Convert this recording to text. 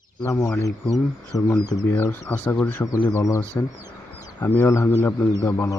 আসসালামু আলাইকুম সম্মানিত ভিউয়ার্স, আশা করি সকলেই ভালো আছেন। আমিও আলহামদুলিল্লাহ আপনাদের দোয়া ভালো।